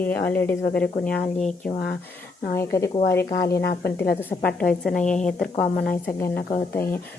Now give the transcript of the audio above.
Ladies वगैरे कोणी आली किंवा एखादी कुवारिका आली ना, आपण तिला तसं पाठवायचं नाही आहे, हे तर कॉमन आहे, सगळ्यांना कळतं आहे.